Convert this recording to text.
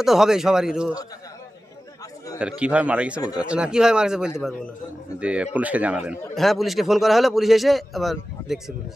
তো হবে সবারই। তাহলে কিভাবে মারা গেছে বলতে পারছেন না, কিভাবে মারা গেছে বলতে পারবো না। দিয়ে পুলিশকে জানালেন? হ্যাঁ, পুলিশকে ফোন করা হলো, পুলিশ এসে আবার দেখছে পুলিশ।